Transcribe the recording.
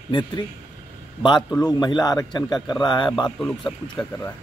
नेत्री। बात तो लोग महिला आरक्षण का कर रहा है, बात तो लोग सब कुछ का कर रहा है।